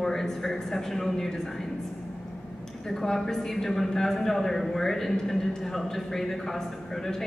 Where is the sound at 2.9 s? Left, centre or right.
Centre.